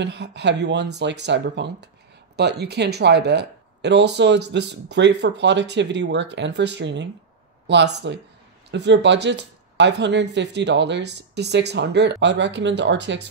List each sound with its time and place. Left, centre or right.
0.0 s speech: right